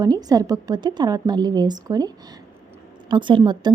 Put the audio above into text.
సరిపోకపోతే తర్వాత మళ్ళీ వేసుకొని ఒకసారి మొత్తం.